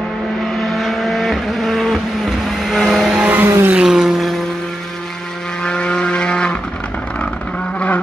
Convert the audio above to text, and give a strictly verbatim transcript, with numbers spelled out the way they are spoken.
(no speech)